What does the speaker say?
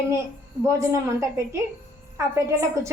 భోజనం అంతా పెట్టి ఆ పెట్టెలో కూర్చో.